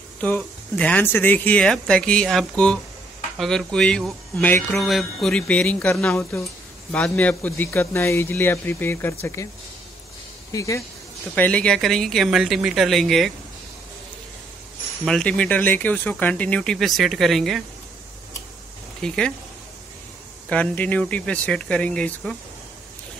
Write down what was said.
तो ध्यान से देखिए आप, ताकि आपको अगर कोई माइक्रोवेव को रिपेयरिंग करना हो तो बाद में आपको दिक्कत ना आए, इजीली आप रिपेयर कर सके। ठीक है, तो पहले क्या करेंगे कि हम मल्टीमीटर लेंगे, एक मल्टीमीटर लेके उसको कंटिन्यूटी पे सेट करेंगे। ठीक है, कंटिन्यूटी पे सेट करेंगे इसको।